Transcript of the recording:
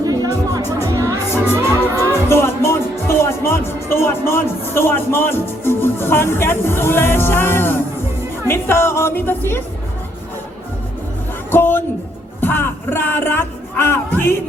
สวดมนต์สวดมนต์สวดมนต์สวดมนต์ Congratulations Mr. or Mrs. คุณธารารัตน์อภิ